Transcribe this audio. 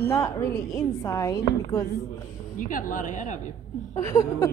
Not really inside because You got a lot ahead of you.